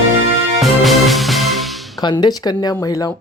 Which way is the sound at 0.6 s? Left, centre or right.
Centre.